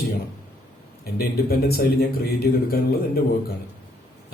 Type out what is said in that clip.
ചെയ്യണം. എന്റെ ഇൻഡിപെൻഡൻസ് അതിൽ ഞാൻ ക്രിയേറ്റ് ചെയ്തെടുക്കാനുള്ളത് എന്റെ വർക്കാണ്.